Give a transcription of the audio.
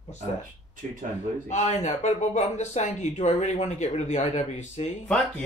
What's that? Two-tone bluesies. I know, but I'm just saying to you, do I really want to get rid of the IWC? Fuck yeah.